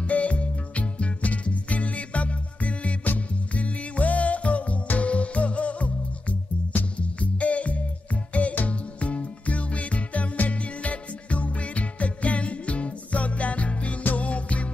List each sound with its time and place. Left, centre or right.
0.0 s music: left